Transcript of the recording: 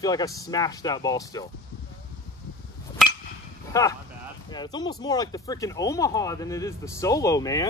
Feel like I smashed that ball still. Ha! My bad. Yeah, it's almost more like the freaking Omaha than it is the Solo, man.